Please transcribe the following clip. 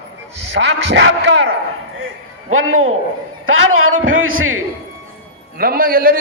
ಸಾಕ್ಷಾತ್ಕಾರವನ್ನು ತಾನು ಅನುಭವಿಸಿ ನಮಗೆಲ್ಲರಿಗೂ.